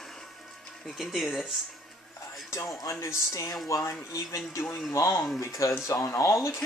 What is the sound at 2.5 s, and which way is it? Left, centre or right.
Speech, left.